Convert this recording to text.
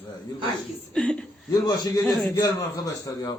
Yılbaşı. Hangisi? Yılbaşı gecesi gelin arkadaşlar ya.